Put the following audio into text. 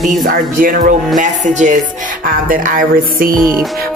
These are general messages that I receive.